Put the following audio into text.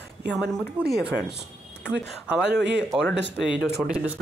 ये हमारी मजबूरी है फ्रेंड्स, क्योंकि हमारा जो ये ओलेड डिस्प्ले, जो छोटी सी डिस्प्ले।